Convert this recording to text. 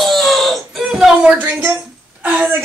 No more drinking. I